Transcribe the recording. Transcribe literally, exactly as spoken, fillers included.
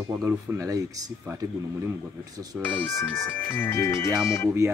Kwagala ofuna likes, fe ate guno mulimu gwaffe, tusasula license. Ebyo byamugobya.